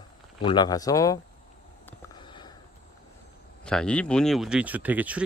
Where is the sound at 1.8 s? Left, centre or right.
Centre.